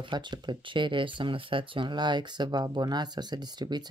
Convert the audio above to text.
Face plăcere să-mi lăsați un like, să vă abonați sau să distribuiți.